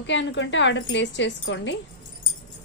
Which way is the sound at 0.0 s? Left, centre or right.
Left.